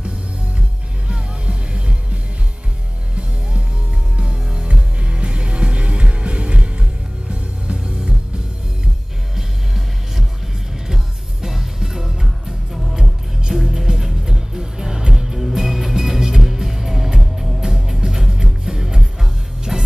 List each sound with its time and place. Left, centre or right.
1.0 s music: right
4.2 s music: right
9.3 s music: centre
11.4 s music: centre